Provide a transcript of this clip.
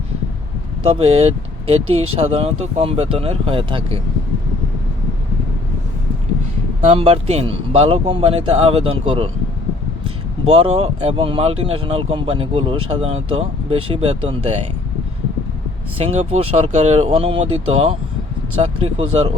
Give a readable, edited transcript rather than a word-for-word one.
তবে এটি সাধারণত কম বেতনের হয়ে থাকে। নাম্বার 3, ভালো কোম্পানিতে আবেদন করুন। বড় এবং মাল্টিন্যাশনাল কোম্পানিগুলো সাধারণত বেশি বেতন দেয়। সিঙ্গাপুর সরকারের অনুমোদিত চাকরি খোঁজার।